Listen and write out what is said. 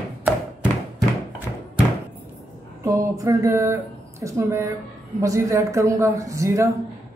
तो फ्रेंड इसमें मैं मज़ीद ऐड करूँगा ज़ीरा।